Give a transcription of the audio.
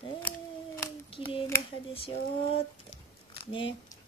綺麗な葉でしょうね。